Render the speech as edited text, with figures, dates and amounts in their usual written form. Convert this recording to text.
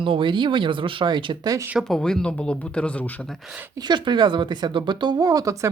Новий рівень, розрушаючи те, що повинно було бути розрушене. Якщо ж прив'язуватися до битового, то це